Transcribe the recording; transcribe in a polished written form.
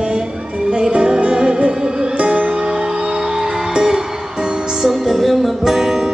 Later. Something in my brain.